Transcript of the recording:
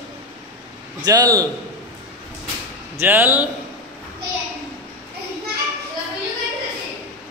जल, जल।